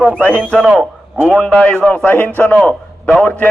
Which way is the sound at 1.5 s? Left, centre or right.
Centre.